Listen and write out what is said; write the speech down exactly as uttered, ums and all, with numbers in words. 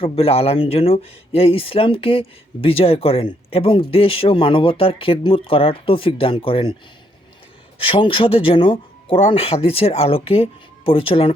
রব্বুল আলামিন যেন এই ইসলামকে বিজয় করেন এবং দেশ ও মানবতার খেদমত করার তৌফিক দান করেন। সংসদে যেন কোরআন হাদিসের আলোকে পরিচালনা।